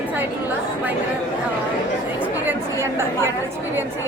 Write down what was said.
ആയിട്ടുള്ള ഭയങ്കര എക്സ്പീരിയൻസ് ചെയ്യേണ്ട, തിയേറ്റർ എക്സ്പീരിയൻസ്.